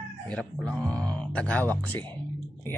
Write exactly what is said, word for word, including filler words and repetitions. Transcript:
Hirap ko lang taghawak kasi.